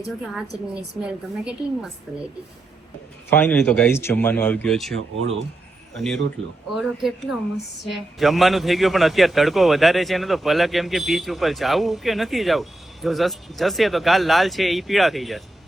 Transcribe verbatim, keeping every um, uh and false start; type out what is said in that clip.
જો કે આચરની સ્મેલ તમને કેટલી મસ્ત લાગી. ફાઇનલી તો ગાઈઝ, જમવાનું આવી ગયો છે, ઓળો અને રોટલો. ઓળો કેટલો મસ્ત છે. જમવાનું થઈ ગયું, પણ અત્યારે તડકો વધારે છે ને, તો પલક એમ કે બીચ ઉપર જાવું કે નથી જાવું? જો જસ- જશે તો ગાલ લાલ છે એ પીળા થઈ જશે.